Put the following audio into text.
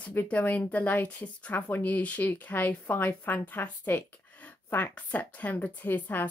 To be doing the latest Travel News UK 5 Fantastic Facts September 2000.